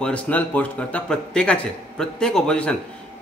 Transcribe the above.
Personal post करता प्रत्येकाचेर, प्रत्येक opposition.